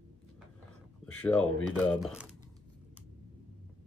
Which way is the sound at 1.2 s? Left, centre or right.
Centre.